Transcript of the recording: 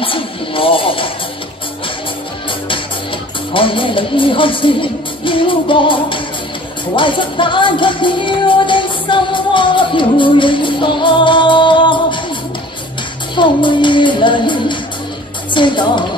知我。寒夜裏看雪飄過，懷着冷卻了的心窩飄遠方，風雨裏追趕。